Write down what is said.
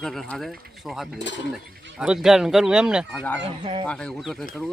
હાથે 107 કરી નાખી. ઉદઘાટન કરવું એમને. 8 વાગે ઉઠો કરવું.